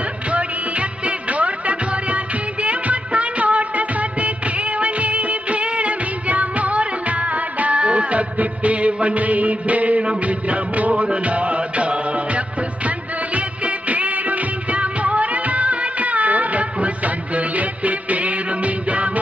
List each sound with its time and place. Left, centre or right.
0.3 s music: right